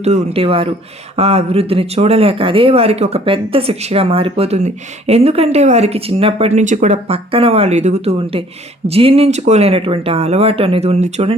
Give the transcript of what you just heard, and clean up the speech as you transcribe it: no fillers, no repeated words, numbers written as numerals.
ఉంటే వారు ఆ అభివృద్ధిని చూడలేక అదే వారికి ఒక పెద్ద శిక్షగా మారిపోతుంది. ఎందుకంటే వారికి చిన్నప్పటి నుంచి కూడా పక్కన వాళ్ళు ఎదుగుతూ ఉంటే జీర్ణించుకోలేనటువంటి అలవాటు అనేది ఉంది చూడండి.